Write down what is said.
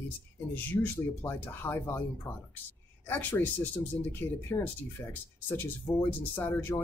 and is usually applied to high-volume products. X-ray systems indicate appearance defects such as voids in solder joints.